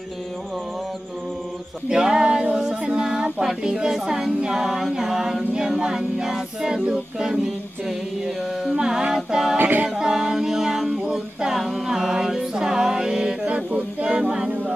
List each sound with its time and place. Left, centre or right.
1.9 s a capella: centre
8.6 s a capella: centre
9.6 s a capella: right
9.8 s a capella: centre
11.6 s music: centre